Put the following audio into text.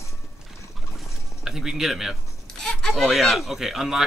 I think we can get it, man. Oh, yeah. Okay, unlock.